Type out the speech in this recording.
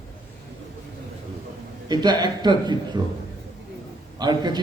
এটা একটা চিত্র। আরেকটা।